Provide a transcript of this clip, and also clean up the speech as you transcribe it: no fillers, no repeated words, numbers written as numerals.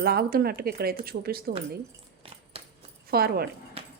లాగుతున్నట్టుగా ఇక్కడైతే చూపిస్తూ ఉంది. ఫార్వర్డ్.